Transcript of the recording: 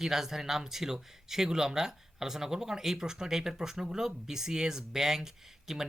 রাজধানীর নাম ছিল সেগুলো আমরা আলোচনা করব, কারণ এই প্রশ্ন টাইপের প্রশ্নগুলো বিসিএস, ব্যাংক কিংবা